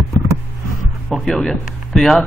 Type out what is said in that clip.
Okay हो गया। तो यहाँ।